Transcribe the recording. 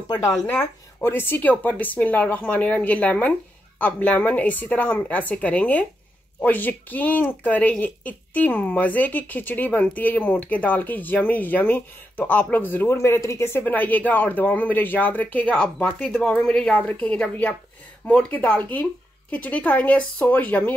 ऊपर डालना है और इसी के ऊपर बिस्मिल्लाहिर्रहमानिर्रहीम ये लेमन, अब लेमन इसी तरह हम ऐसे करेंगे और यकीन करें ये इतनी मज़े की खिचड़ी बनती है ये मोठ के दाल की, यमी यमी। तो आप लोग ज़रूर मेरे तरीके से बनाइएगा और दुआओं में मुझे याद रखिएगा। आप बाकी दुआओं में मुझे याद रखेंगे जब ये आप मोठ की दाल की खिचड़ी खाएंगे, सो यमी।